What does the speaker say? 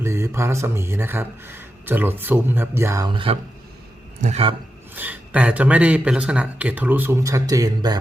หรือพระรัศมีนะครับ จะหลดซุ้มนะครับยาวนะครับ แต่จะไม่ได้เป็นลักษณะเกตทะลุซุ้มชัดเจนแบบ